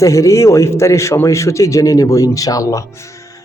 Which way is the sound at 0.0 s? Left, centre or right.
Left.